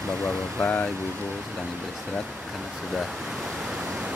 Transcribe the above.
Bapak-bapak, ibu-ibu sedang beristirahat karena sudah.